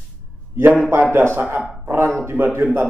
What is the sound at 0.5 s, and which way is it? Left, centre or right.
A man's voice, right.